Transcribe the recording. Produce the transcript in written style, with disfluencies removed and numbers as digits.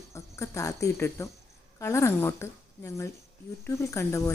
ഒക്കെ താത്തിയിട്ടിട്ടും കളർ അങ്ങോട്ട് ഞങ്ങൾ യൂട്യൂബിൽ കണ്ട പോലെ.